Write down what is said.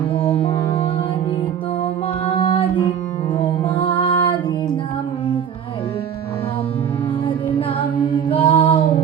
তোমারি তোমারি তোমারি নাম গাই, আমার নাম গাও।